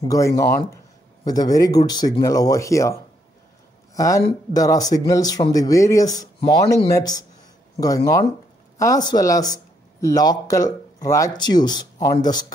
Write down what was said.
going on with a very good signal over here. And there are signals from the various morning nets going on, as well as local ragchews on the